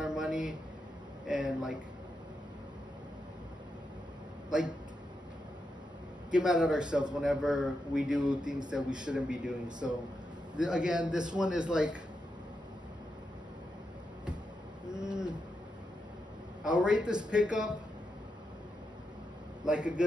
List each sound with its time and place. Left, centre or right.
0.0 s a sound: centre
1.2 s speech: centre
4.5 s a man's voice: centre
6.3 s a man's voice: centre
9.7 s speech: centre
10.6 s a man's voice: centre
14.9 s a sound: centre
16.6 s a man's voice: centre
19.6 s a man's voice: centre